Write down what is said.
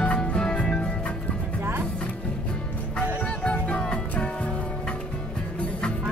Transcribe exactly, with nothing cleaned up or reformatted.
Adjust.